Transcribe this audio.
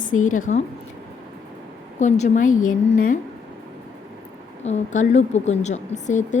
சீரகம், கொஞ்சமாக எண்ணெய், கல்லுப்பு கொஞ்சம் சேர்த்து.